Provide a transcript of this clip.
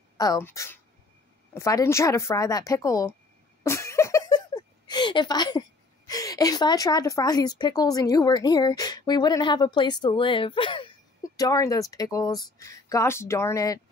Oh, if I didn't try to fry that pickle. If I tried to fry these pickles and you weren't here, we wouldn't have a place to live. Darn those pickles. Gosh darn it.